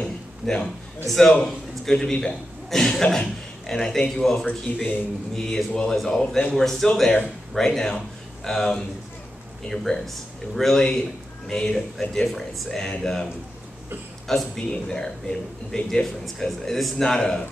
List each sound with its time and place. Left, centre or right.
0.0 s a sound: centre
1.0 s a man's voice: centre
4.7 s a man's voice: left
5.3 s speech: centre
12.3 s speech: centre